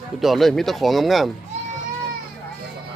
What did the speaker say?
สุดยอดเลยมีแต่ของงามๆ